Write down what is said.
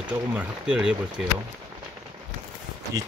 조금만 확대를 해 볼게요. 이